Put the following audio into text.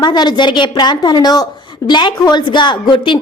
ప్రమాదాలు జరిగే ప్రాంతాలను బ్లాక్ హోల్స్ గా గుర్తించారు.